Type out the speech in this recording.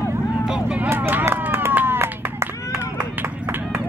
Go, go, go, go, go.